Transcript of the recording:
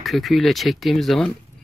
Köküyle çektiğimiz zaman.